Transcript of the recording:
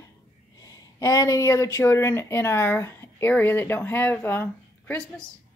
And any other children in our area that don't have Christmas.